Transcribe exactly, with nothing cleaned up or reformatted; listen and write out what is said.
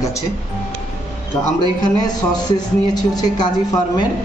কাছে। তো আমরা এখানে সসেজ নিয়েছি হচ্ছে কাজী ফার্মের।